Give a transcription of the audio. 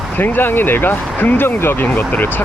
굉장히 내가 긍정적인 것들을.